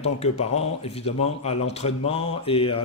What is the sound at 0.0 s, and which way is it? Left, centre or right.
Speech, centre.